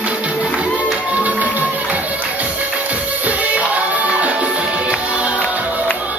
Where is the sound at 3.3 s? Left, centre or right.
Right.